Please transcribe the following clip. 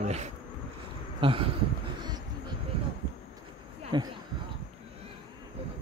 啊。